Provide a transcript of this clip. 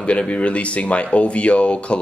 I'm gonna be releasing my OVO